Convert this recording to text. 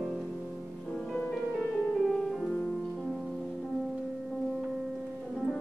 (no speech)